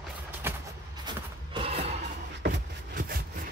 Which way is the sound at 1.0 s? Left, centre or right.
Right.